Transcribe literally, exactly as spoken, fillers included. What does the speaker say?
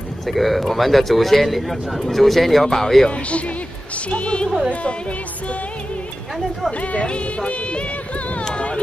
这个我们的祖先，祖先有保佑。